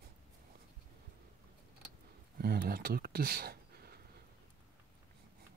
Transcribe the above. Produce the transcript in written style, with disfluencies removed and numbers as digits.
Ja, da drückt es.